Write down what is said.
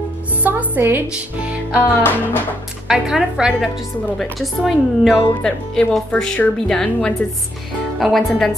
Sausage, I kind of fried it up just a little bit, just so I know that it will for sure be done once I'm done.